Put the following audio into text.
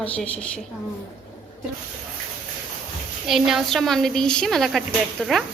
Wash చేసేసి ఎన్ని అవసరం అన్ని తీసి మళ్ళీ కట్టి పెడుతుర్రా.